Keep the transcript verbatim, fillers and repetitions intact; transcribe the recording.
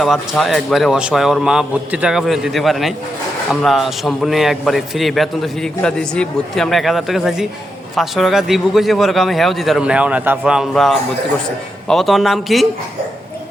বাচ্চা একবারে অসহায়, ওর মা ভর্তি টাকা পর্যন্ত দিতে পারে নাই। আমরা সম্পূর্ণ একবারে ফ্রি, বেতন তো ফ্রি করে দিয়েছি। ভর্তি আমরা এক হাজার টাকা চাইছি, পাঁচশো টাকা দিব কইছে, পরে আমি হ্যাঁ দিতে পারব না, হ্যাঁ না। তারপর আমরা ভর্তি করছি। বাবা, তোমার নাম কি?